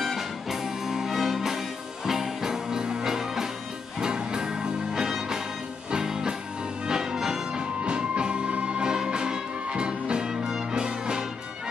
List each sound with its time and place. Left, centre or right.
0.0 s music: centre
7.5 s music: right
8.9 s music: centre